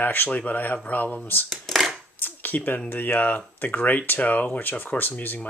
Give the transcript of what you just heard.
Actually, but I have problems keeping the great toe, which of course I'm using my